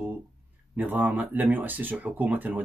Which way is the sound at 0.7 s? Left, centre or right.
Right.